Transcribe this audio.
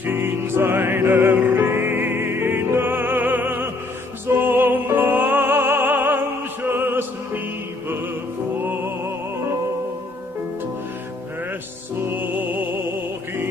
In seiner Rinde so manches liebe Wort. Es zog.